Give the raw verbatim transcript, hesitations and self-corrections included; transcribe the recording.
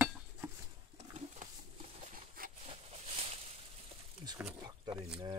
I'm just going to pack that in there.